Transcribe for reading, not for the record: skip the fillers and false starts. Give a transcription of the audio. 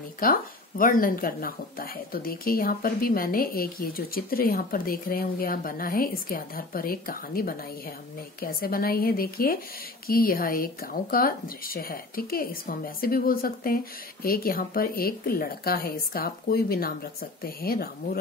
का वर्णन करना होता है। तो देखिए यहाँ पर भी मैंने एक ये जो चित्र यहाँ पर देख रहे होंगे आप बना है, इसके आधार पर एक कहानी बनाई है हमने। कैसे बनाई है देखिए कि यह एक गांव का दृश्य है, ठीक है। इसको हम ऐसे भी बोल सकते हैं। एक यहाँ पर एक लड़का है, इसका आप कोई भी नाम रख सकते हैं, रामू।